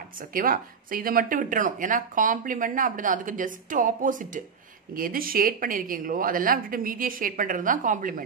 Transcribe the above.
ஓகேவா? ஸோ இதை மட்டும் விட்டுறணும். ஏன்னா காம்ப்ளிமெண்ட்னா அப்படிதான், அதுக்கு ஜஸ்ட் ஆப்போசிட். நீங்கள் எது ஷேட் பண்ணியிருக்கீங்களோ அதெல்லாம் விட்டுட்டு மீதியை ஷேட் பண்ணுறது தான் காம்ப்ளிமெண்ட்.